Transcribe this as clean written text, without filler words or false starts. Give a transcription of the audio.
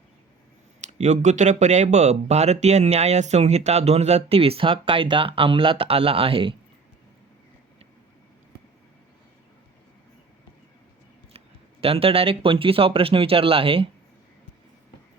योग्य उत्तर पर्याय ब, भारतीय न्याय संहिता 2023 हा कायदा अंमलात आला आहे. त्यानंतर डायरेक्ट 25वा प्रश्न विचारला आहे.